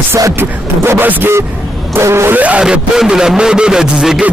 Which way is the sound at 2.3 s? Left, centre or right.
Centre.